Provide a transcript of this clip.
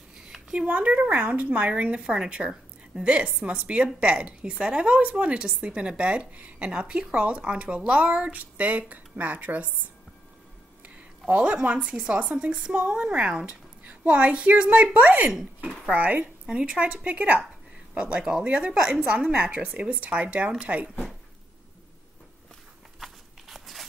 He wandered around admiring the furniture. "This must be a bed," he said. "I've always wanted to sleep in a bed." And up he crawled onto a large, thick mattress. All at once he saw something small and round. "Why, here's my button!" he cried, and he tried to pick it up. But like all the other buttons on the mattress, it was tied down tight.